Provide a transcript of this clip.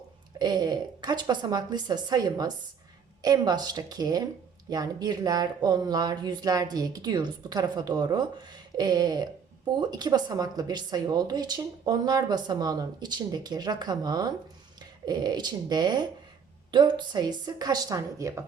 Kaç basamaklıysa sayımız en baştaki, yani birler, onlar, yüzler diye gidiyoruz bu tarafa doğru. Bu iki basamaklı bir sayı olduğu için onlar basamağının içindeki rakamın içinde 4 sayısı kaç tane diye bakıyoruz.